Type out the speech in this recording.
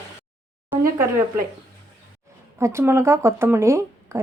கொஞ்சம் கருவேப்பிலை, பச்சை மிளகா, கொத்தமல்லி.